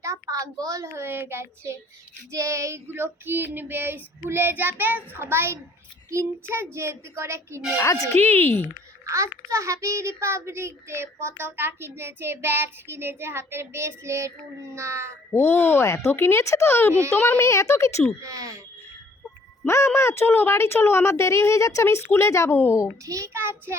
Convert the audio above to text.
পাগল হয়ে গেছে যে এইগুলো কিনবে, স্কুলে যাবে, সবাই কিনছে, জেদ করে কিনেছে। আজ কি? আজ তো happy Republic day, পতাকা কিনেছে, ব্যাজ কিনেছে, হাতের ব্রেসলেট, উন্না। ও, এত কিনেছে তো তোমার মেয়ে, এত কিছু। হ্যাঁ। মা মা, চলো বাড়ি চলো, আমার দেরি হয়ে যাচ্ছে, আমি স্কুলে যাব। ঠিক আছে।